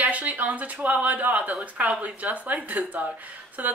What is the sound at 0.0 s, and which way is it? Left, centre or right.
Speech, right.